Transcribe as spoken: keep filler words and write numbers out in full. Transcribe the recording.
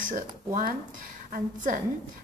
One, and then.